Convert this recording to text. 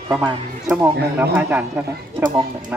ประมาณชั่วโมงหนึ่งแล้วพระอาจารย์ใช่ไหมชั่วโมงหนึ่งนะ